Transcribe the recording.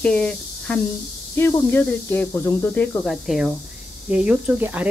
이렇게 한 7, 8개 그 정도 될 것 같아요. 예, 요쪽에 아래.